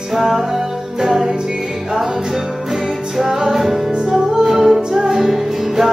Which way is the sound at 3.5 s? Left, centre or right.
Centre.